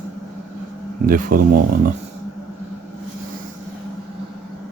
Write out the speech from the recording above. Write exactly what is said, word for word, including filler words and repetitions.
Деформована.